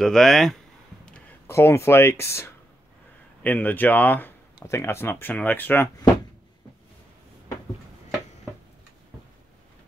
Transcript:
Are there. Cornflakes in the jar. I think that's an optional extra.